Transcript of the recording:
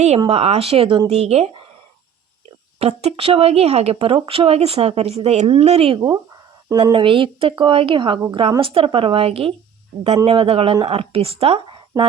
ಎಂಬ ಆಶಯದೊಂದಿಗೆ ಪ್ರತ್ಯಕ್ಷವಾಗಿ ಹಾಗೆ ಪರೋಕ್ಷವಾಗಿ ಸಹಕರಿಸಿದ ಎಲ್ಲರಿಗೂ ನನ್ನ ವೈಯಕ್ತಿಕವಾಗಿ ಹಾಗೂ ಗ್ರಾಮಸ್ಥರ ಪರವಾಗಿ ಧನ್ಯವಾದಗಳನ್ನು ಅರ್ಪಿಸ್ತಾ. ನಾನು.